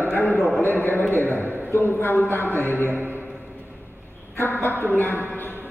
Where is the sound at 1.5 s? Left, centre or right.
Right.